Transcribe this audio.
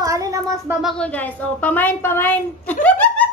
Alin ang mas bamagoy, guys? Oh, pamain, pamain.